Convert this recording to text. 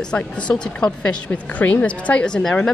It's like the salted codfish with cream. There's potatoes in there.